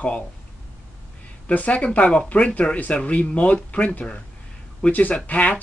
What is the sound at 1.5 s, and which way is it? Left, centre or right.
Speech, left.